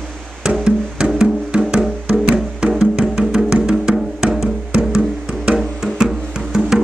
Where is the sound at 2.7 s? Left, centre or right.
Centre.